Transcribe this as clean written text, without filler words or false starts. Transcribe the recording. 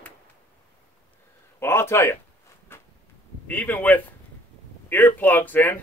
Well, I'll tell you, even with earplugs in,